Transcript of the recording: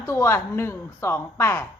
ตัว 128